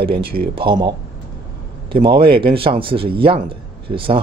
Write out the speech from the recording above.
边去抛锚。这锚位跟上次是一样的，是3。